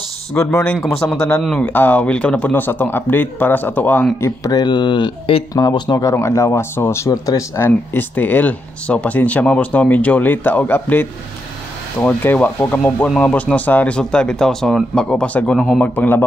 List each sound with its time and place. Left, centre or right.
0.3 s speech: centre
0.8 s speech: left
1.6 s speech: left
4.5 s speech: left
6.1 s speech: left
7.1 s speech: left
7.5 s speech: left
12.1 s speech: left